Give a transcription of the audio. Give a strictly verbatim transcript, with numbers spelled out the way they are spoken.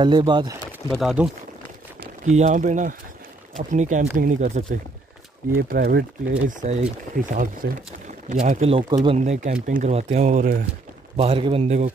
पहले बात बता दूं कि यहाँ पे ना अपनी कैंपिंग नहीं कर सकते, ये प्राइवेट प्लेस है एक हिसाब से। यहाँ के लोकल बंदे कैंपिंग करवाते हैं और बाहर के बंदे को।